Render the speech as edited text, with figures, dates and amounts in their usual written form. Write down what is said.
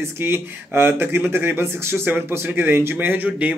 इसकी तकरीबन तकरीबन 6 to 7% के रेंज में है, जो डे।